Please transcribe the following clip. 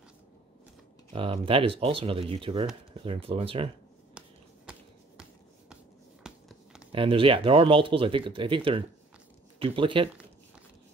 That is also another YouTuber, another influencer. And there's, yeah, there are multiples. I think they're duplicate.